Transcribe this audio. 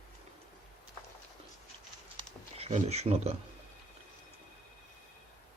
Şöyle şuna da.